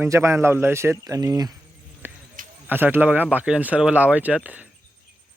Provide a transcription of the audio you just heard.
पाण्यात लावलं आहे शेत आणि असं वाटलं बघा, बाकीच्यांनी सर्व लावायच्यात.